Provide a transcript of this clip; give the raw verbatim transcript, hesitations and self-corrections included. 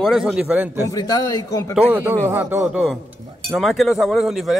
Sabores son diferentes. Con fritada y con pepe. Todo, todo, ajá, todo, todo. Nomás que los sabores son diferentes.